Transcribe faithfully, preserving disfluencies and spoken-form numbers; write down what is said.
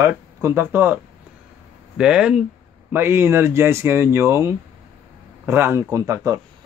Contactor. Then, mai-energize ngayon yung run contactor.